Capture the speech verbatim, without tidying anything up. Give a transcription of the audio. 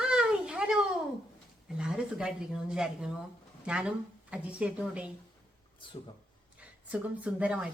Hi, hello, എല്ലാവരും സുഖമായിട്ടിരിക്കണമെന്ന് വിചാരിക്കുന്നു. ഞാനും അജീഷ് ചേട്ടനൂടെ സുഖം. സുഖം സുന്ദരമായിട്ട്.